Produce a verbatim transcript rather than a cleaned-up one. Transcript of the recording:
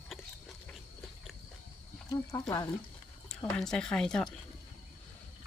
ผักหวาน ผักหวานใส่ไข่เจ้า